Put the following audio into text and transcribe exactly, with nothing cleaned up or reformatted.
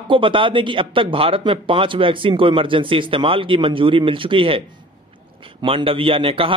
आपको बता दें कि अब तक भारत में पांच वैक्सीन को इमरजेंसी इस्तेमाल की मंजूरी मिल चुकी है। मांडविया ने कहा।